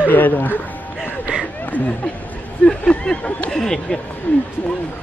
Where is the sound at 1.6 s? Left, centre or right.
Left.